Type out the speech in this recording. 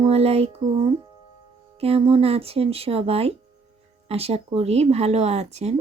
আলাইকুম, কেমন আছেন সবাই? আশা করি ভালো আছেন।